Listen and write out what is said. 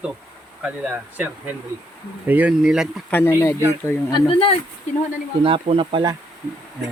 Kanila Sir Henry. Ayun, nilantakan na dito yung ano. Ando na, kinuha na ni Mama. Tinapo na pala.